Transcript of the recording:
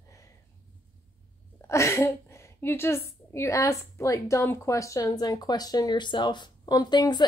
You ask like dumb questions and question yourself on things.